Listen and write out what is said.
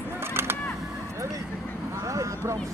Bram.